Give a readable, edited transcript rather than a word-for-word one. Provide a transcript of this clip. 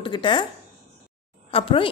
போட்டுக்கிட்டேன். அப்புறம்.